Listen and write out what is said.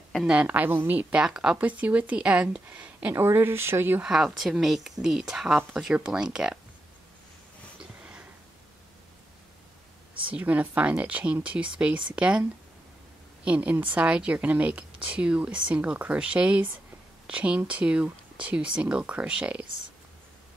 And then I will meet back up with you at the end in order to show you how to make the top of your blanket. So you're going to find that chain 2 space again, and inside you're going to make 2 single crochets, chain 2, 2 single crochets.